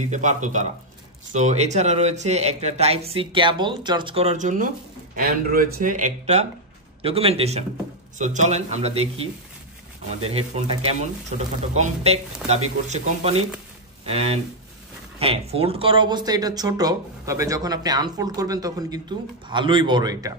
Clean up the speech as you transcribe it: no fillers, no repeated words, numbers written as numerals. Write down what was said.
দিতে পারতো তারা। সো এছাড়া রয়েছে একটা টাইপ সি কেবল চার্জ করার জন্য, অ্যান্ড রয়েছে একটা ডকুমেন্টেশন। সো চলেন আমরা দেখি আমাদের হেডফোনটা কেমন। ছোটখাটো কম্প্যাক্ট দাবি করছে কোম্পানি। অ্যান্ড হ্যাঁ, ফোল্ড করা অবস্থায় এটা ছোট, তবে যখন আপনি আনফোল্ড করবেন তখন কিন্তু ভালোই বড় এটা।